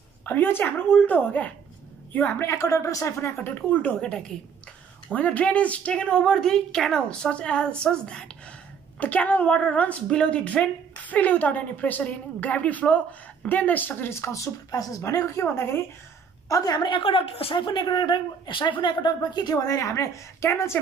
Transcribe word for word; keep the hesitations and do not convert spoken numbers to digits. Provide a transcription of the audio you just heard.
अब यो चाहिँ हाम्रो उल्टो हो क्या। यो हाम्रो एक्वाडक्ट र साइफन एक्वाडक्टको उल्टो हो क्या ट्याक्कै। When the drain is taken over the canal such as such that the canal water runs below the drain freely without any pressure in gravity flow, then the structure is called super passage. भनेको के भन्दाखेरि अघि हाम्रो aqueduct र siphon aqueduct siphon एक्वाडक्टमा के थियो भन्दाखेरि हाम्रो canal चाहिँ।